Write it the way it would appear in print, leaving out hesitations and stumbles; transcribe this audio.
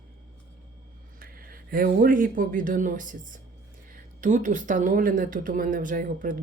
Георгій Побідоносець. Тут установлене, тут у мене вже його придбали.